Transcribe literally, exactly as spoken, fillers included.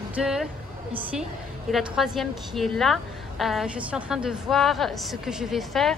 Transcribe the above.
Deux ici et la troisième qui est là. Euh, je suis en train de voir ce que je vais faire.